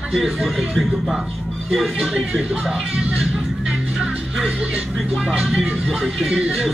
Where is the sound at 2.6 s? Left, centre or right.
Centre.